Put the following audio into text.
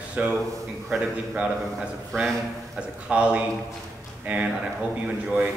So incredibly proud of him as a friend, as a colleague, and I hope you enjoy.